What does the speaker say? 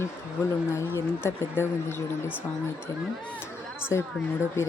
పువ్వులు ఉన్నాయి. ఎంత పెద్దగా ఉంది చూడండి స్వామి అయితేను. సో ఇప్పుడు మూడో పీరు.